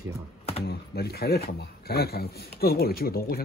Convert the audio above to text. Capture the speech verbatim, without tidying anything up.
嗯，那你开来看吧，开来看，主要是我那个机会多，我先。